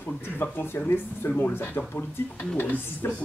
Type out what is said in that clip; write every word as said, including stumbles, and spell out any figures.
Politique va concerner seulement les acteurs politiques ou le système.